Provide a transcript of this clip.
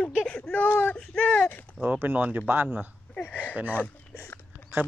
โอ้ ไปนอนอยู่บ้านเหรอ ไปนอน ใคร